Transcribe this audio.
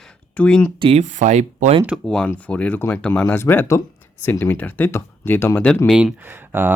25.14 এরকম একটা মান আসবে এত সেন্টিমিটার, তাই তো? যেহেতু আমাদের মেইন।